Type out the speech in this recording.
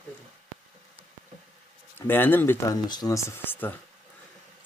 Beğendin mi bir tane usta nasıl fıstığı?